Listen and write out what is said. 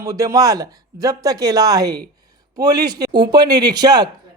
मुद्देमाल जप्त केला आहे. पोलीस उपनिरीक्षक.